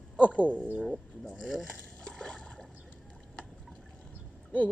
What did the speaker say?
โอ้โหพี่น้องเอ้ย